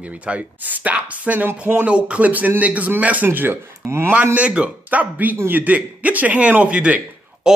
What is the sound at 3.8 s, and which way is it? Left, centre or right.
Speech, right.